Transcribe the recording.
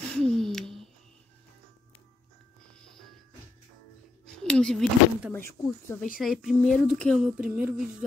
Esse vídeo, como tá mais curto, só vai sair primeiro do que o meu primeiro vídeo.